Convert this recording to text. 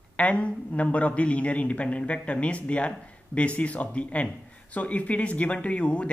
N number of the linear independent vector, means they are basis of the n. So if it is given to you